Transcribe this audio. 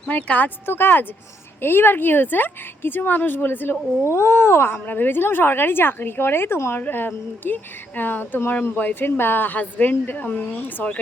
মানে কাজ তো কাজ। এইবার কী হয়েছে, কিছু মানুষ বলেছিল, ও আমরা ভেবেছিলাম সরকারি চাকরি করে তোমার কি তোমার বয়ফ্রেন্ড বা হাজব্যান্ড সরকারি।